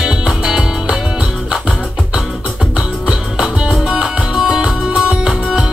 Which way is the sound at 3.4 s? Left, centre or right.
Centre.